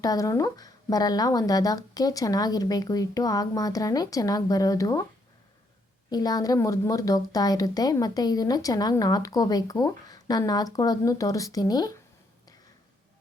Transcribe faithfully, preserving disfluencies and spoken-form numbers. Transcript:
ಆದ್ರೂ ಬರಲ್ಲ. ಒಂದು ಹದಕ್ಕೆ ಚೆನ್ನಾಗಿರಬೇಕು ಹಿಟ್ಟು, ಆಗ ಮಾತ್ರನೇ ಚೆನ್ನಾಗಿ ಬರೋದು. ಇಲ್ಲಾಂದರೆ ಮುರಿದು ಮುರಿದು ಹೋಗ್ತಾ ಇರುತ್ತೆ. ಮತ್ತು ಇದನ್ನು ಚೆನ್ನಾಗಿ ನಾದ್ಕೋಬೇಕು. ನಾನು ನಾದ್ಕೊಳ್ಳೋದನ್ನು ತೋರಿಸ್ತೀನಿ.